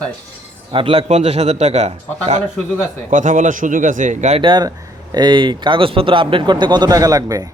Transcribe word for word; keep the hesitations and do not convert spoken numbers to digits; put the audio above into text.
আট লাখ পঞ্চাশ হাজার টাকা। কথা বলার সুযোগ আছে। কথা বলার সুযোগ আছে। গাড়িটার এই কাগজপত্র আপডেট করতে কত টাকা লাগবে?